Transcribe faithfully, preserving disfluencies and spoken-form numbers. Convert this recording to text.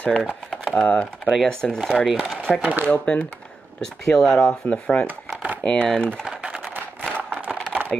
Her. Uh, but I guess since it's already technically open, just peel that off in the front, and I